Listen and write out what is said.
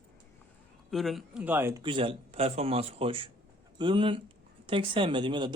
Ürün gayet güzel, performansı hoş. Ürünün tek sevmediğim ya da